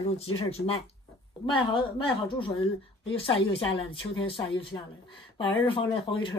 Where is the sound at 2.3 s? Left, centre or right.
Centre.